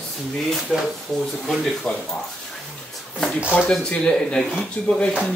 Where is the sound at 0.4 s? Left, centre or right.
Centre.